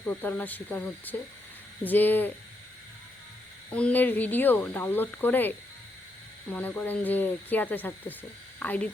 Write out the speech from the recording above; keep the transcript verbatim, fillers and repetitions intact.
প্রতারণার শিকার হচ্ছে, যে অন্যের ভিডিও ডাউনলোড করে মনে করেন যে কিয়াতে ছাড়তেছে, আইডি।